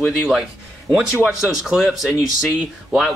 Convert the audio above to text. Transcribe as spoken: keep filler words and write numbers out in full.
With you. Like, once you watch those clips and you see why